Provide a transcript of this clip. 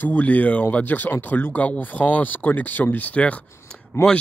Tous les, on va dire, entre Loup-Garou France, Connexion Mystère. Moi,